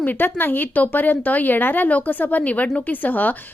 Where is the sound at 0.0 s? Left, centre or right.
Left.